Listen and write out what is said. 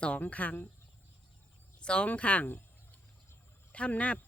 สองครั้ง สองครั้ง ทำนา